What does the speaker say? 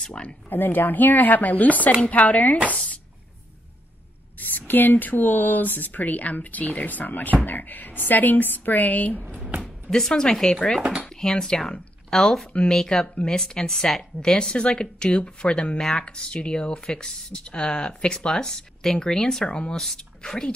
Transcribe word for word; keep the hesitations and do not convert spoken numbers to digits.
One. And then down here I have my loose setting powders. Skin Tools is pretty empty. There's not much in there. Setting spray. This one's my favorite, hands down. e l f Makeup Mist and Set. This is like a dupe for the MAC Studio Fix, uh, Fix Plus. The ingredients are almost pretty